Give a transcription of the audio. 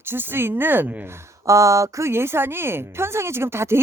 줄 수 있는 예. 그 예산이 편성이 지금 다 돼.